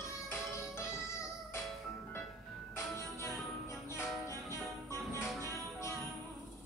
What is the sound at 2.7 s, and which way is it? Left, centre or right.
Music, left.